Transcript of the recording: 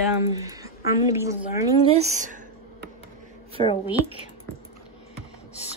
I'm going to be learning this for a week.